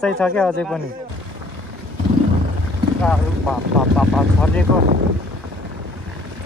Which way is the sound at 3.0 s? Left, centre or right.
Centre.